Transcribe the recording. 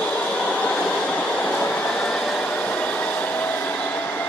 (no speech)